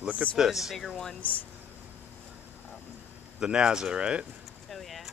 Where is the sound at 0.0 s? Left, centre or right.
Right.